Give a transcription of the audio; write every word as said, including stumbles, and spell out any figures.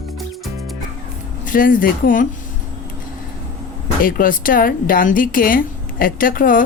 Friends দেখুন, এই ক্রসটার ডান দিকে একটা ক্রস।